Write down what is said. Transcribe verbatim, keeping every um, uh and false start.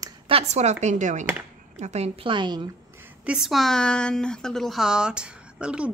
That's what I've been doing. I've been playing. This one, the little heart, the little